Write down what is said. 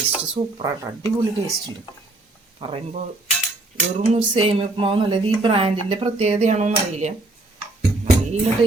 Taste സൂപ്പറായിട്ട് അടിപൊളി taste ഉണ്ട്. പറയുമ്പോൾ വെറും ഒരു സേമിയ ഉപ്പുമാവ് നല്ലത്. ഈ ബ്രാൻഡിന്റെ പ്രത്യേകതയാണോ എന്നറിയില്ല, നല്ല.